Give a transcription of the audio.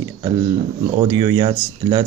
الأوديويات لا.